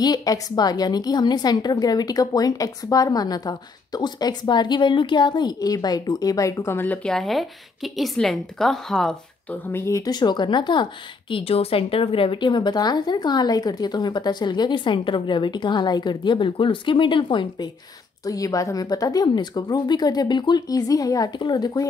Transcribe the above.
ये एक्स बार यानी कि हमने centre of gravity का पॉइंट एक्स बार माना था, तो उस एक्स बार की वैल्यू क्या आ गई, a/2। a/2 का मतलब क्या है कि इस लेंथ का हाफ। तो हमें यही तो शो करना था कि जो centre of gravity हमें बताना था ना कहाँ लाई करती है, तो हमें पता चल गया कि centre of gravity कहाँ लाई करती है, बिल्कुल उसके मिडल पॉइंट पे। तो ये बात हमें पता थी, हमने इसको प्रूव भी कर दिया। बिल्कुल ईजी है ये आर्टिकल। और देखो ये।